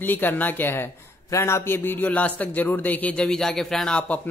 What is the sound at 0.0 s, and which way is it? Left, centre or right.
Speech, left.